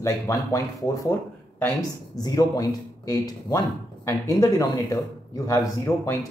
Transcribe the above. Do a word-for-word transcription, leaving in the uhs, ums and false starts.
Like one point four four times zero point eight one, and in the denominator you have zero point.